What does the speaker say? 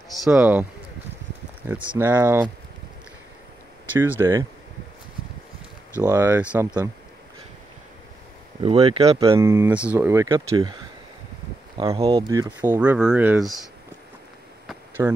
So, it's now Tuesday, July something. We wake up and this is what we wake up to. Our whole beautiful river is turned.